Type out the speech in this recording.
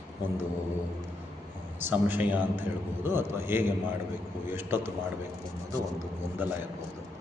ಒಂದು ಸಂಶಯ ಅಂತ ಹೇಳ್ಬೋದು, ಅಥವಾ ಹೇಗೆ ಮಾಡಬೇಕು, ಎಷ್ಟೊತ್ತು ಮಾಡಬೇಕು ಅನ್ನೋದು ಒಂದು ಗೊಂದಲ ಇರ್ಬೋದು.